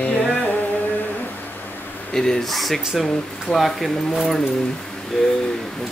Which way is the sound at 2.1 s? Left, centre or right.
Centre.